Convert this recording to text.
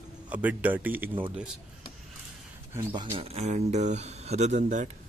A bit dirty, ignore this. And other than that,